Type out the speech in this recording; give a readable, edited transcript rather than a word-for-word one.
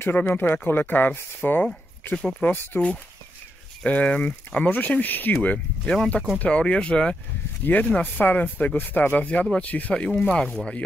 Czy robią to jako lekarstwo, czy po prostu... A może się mściły? Ja mam taką teorię, że jedna z saren z tego stada zjadła cisa i umarła. I